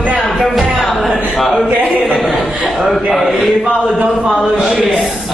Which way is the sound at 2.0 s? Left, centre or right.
Centre.